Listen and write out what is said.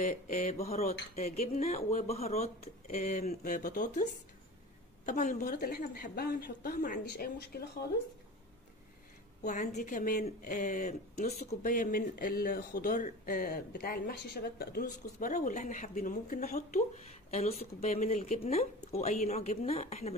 وبهارات جبنه وبهارات بطاطس. طبعا البهارات اللي إحنا بنحبها هنحطها، ما عنديش اي مشكلة خالص. وعندي كمان نص كوباية من الخضار بتاع المحشي، شبت بقدونس كزبره، واللي إحنا حابينه ممكن نحطه، نص كوباية من الجبنة، واي نوع جبنه إحنا.